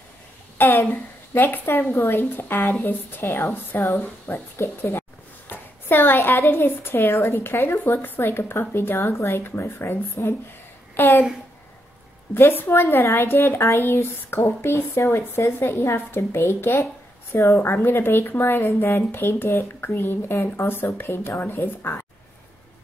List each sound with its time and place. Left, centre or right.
0.6 s a woman's voice: left
3.3 s a woman's voice: left
12.4 s a woman's voice: left
17.6 s a woman's voice: left